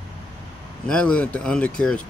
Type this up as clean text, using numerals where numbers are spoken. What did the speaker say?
Now looking at the undercarriage